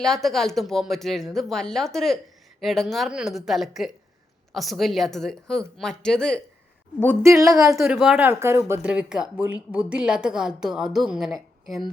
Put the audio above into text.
ഇല്ലാത്ത കാലത്തും പോകാൻ പറ്റില്ലായിരുന്നു. ഇത് വല്ലാത്തൊരു ഇടങ്ങാറിനാണിത് തലക്ക് അസുഖമില്ലാത്തത്. മറ്റേത് ബുദ്ധിയുള്ള കാലത്ത് ഒരുപാട് ആൾക്കാർ ഉപദ്രവിക്കുക, ബുദ്ധി ഇല്ലാത്ത കാലത്ത് അതും ഇങ്ങനെ.